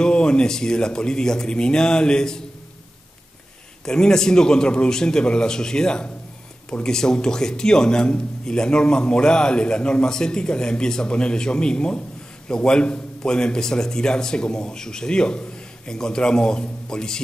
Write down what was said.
Y de las políticas criminales, termina siendo contraproducente para la sociedad, porque se autogestionan y las normas morales, las normas éticas las empieza a poner ellos mismos, lo cual puede empezar a estirarse como sucedió. Encontramos policías.